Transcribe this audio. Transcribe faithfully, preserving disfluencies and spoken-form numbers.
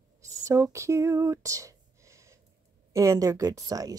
So cute. And they're good size.